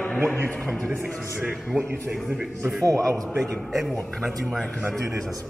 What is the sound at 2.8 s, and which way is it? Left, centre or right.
Speech, right.